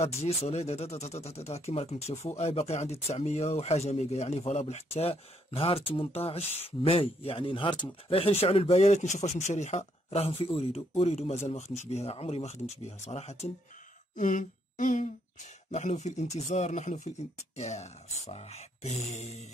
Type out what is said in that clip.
G solide كيما راكم تشوفوا، اي باقي عندي 900 وحاجه ميجا، يعني valable حتى نهار 18 ماي، يعني نهار رايحين نشعلوا البيانات نشوف واش من شريحة راهم في اوريدو. اوريدو مازال ما خدمتش بها، عمري ما خدمت بها صراحة. نحن في الانتظار، نحن في يا صاحبي.